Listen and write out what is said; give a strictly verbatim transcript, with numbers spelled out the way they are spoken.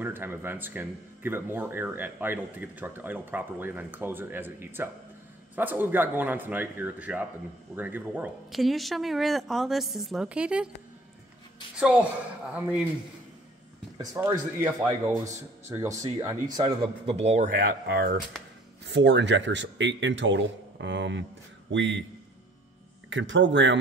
Wintertime events can give it more air at idle to get the truck to idle properly and then close it as it heats up. So that's what we've got going on tonight here at the shop, and we're gonna give it a whirl. Can you show me where all this is located? So, I mean, as far as the E F I goes, so you'll see on each side of the, the blower hat are four injectors, eight in total. Um, we can program